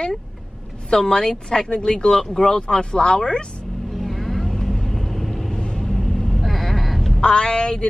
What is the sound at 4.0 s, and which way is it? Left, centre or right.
Vehicle, centre.